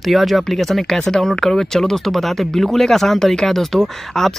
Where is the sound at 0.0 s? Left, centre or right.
Centre.